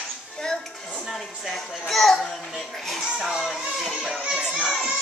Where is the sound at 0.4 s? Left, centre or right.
Centre.